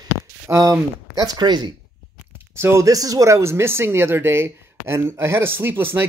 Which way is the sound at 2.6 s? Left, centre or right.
Right.